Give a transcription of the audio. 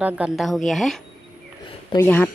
गंदा हो गया है। तो यहाँ